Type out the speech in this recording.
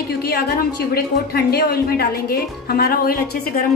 क्योंकि अगर हम चिवड़े को ठंडे ऑयल में डालेंगे, हमारा ऑयल अच्छे से गर्म।